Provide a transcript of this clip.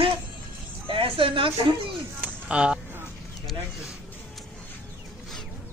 ऐसे ना कहीं।